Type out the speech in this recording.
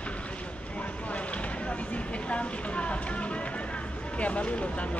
Disinfettanti con il fatto che a Balù non danno.